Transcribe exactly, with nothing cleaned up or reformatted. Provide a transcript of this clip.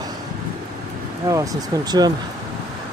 Ja właśnie skończyłem.